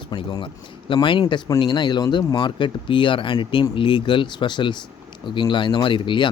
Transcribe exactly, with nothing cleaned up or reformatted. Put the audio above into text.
பண்ணிக்கோங்க. இல்லை mining touch பண்ணிங்கன்னா இதில் வந்து market, P R and team, legal, specials, ஓகேங்களா? இந்த மாதிரி இருக்கு இல்லையா?